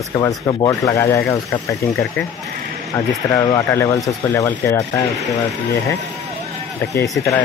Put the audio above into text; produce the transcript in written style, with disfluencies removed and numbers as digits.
उसके बाद उसको बोल्ट लगाया जाएगा, उसका पैकिंग करके, और जिस तरह वाटर लेवल से उसको लेवल किया जाता है। उसके बाद ये है, देखिए इसी तरह।